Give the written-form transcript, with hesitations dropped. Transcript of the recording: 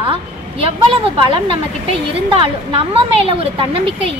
எவ்வளவு பலம் நம்ம கிட்ட இருந்தாலும் நம்ம மேல ஒரு தன்னம்பிக்கை.